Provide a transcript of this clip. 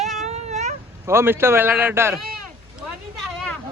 हो मिस्टर वेलाडर.